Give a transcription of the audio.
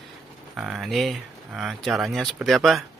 Nah, ini caranya seperti apa?